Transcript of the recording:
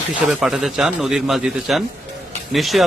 হিসেবে পাঠাতে চান, নদীর মাছ দিতে চান, নিশ্চয়ই।